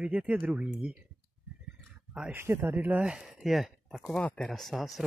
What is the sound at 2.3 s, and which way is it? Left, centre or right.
Speech, right.